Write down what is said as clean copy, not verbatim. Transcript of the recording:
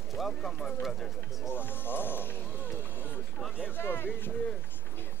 Welcome, my brothers and sisters. Thanks for being here.